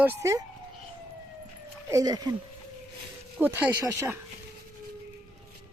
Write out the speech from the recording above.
ধরছে। এই দেখেন কোথায় শশা।